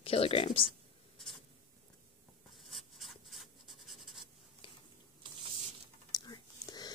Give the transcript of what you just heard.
Kilograms.